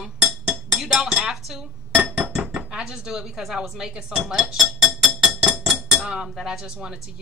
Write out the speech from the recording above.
You don't have to. I just do it because I was making so much that I just wanted to